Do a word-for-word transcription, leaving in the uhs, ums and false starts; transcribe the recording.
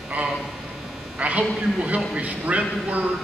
Uh, I hope you will help me spread the word.